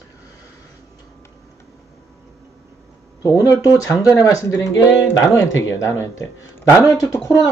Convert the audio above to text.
오늘 또 장전에 말씀드린 게 나노엔텍이에요. 나노엔텍. 나노엔텍도 코로나